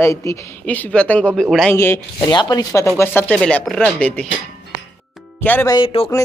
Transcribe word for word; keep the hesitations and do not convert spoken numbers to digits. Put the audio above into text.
थी, इस पतंग को भी उड़ाएंगे। और यहाँ पर इस पतंग को सबसे पहले यहाँ पर रख देते हैं। क्या रे भाई टोकने।